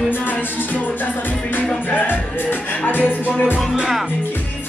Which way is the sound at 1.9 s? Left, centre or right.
Left.